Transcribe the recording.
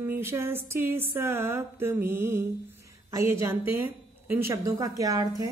षष्ठी सप्तमी। आइए जानते हैं इन शब्दों का क्या अर्थ है।